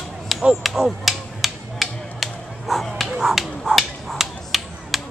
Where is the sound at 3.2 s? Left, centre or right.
Centre.